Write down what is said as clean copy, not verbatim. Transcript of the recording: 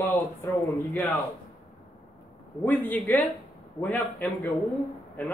About throwing EGA out. With EGA, we have MGU and